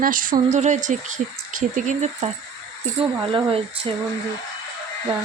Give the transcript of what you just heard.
না সুন্দর হয়েছে, খেতে কিন্তু তার থেকেও ভালো হয়েছে বন্ধুরা।